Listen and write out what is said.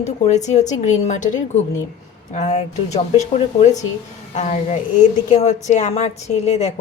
কিন্তু করেছি হচ্ছে গ্রিন মাটারের ঘুগনি, একটু জম্পেশ করে করেছি। আর এদিকে হচ্ছে আমার ছেলে দেখো।